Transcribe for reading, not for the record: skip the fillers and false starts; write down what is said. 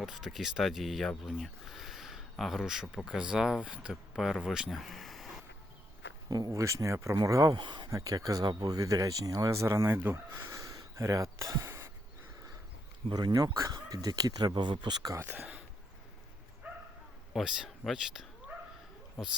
От в такій стадії яблуні. А грушу показав, тепер вишня. Вишню я проморгав, як я казав, був відряджений, але я зараз знайду ряд бруньок, під які треба випускати. Ось, бачите? От.